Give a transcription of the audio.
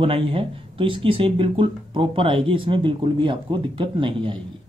बनाई है तो इसकी शेप बिल्कुल प्रॉपर आएगी, इसमें बिल्कुल भी आपको दिक्कत नहीं आएगी।